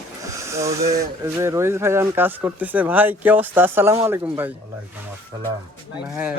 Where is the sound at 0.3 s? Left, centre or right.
Centre.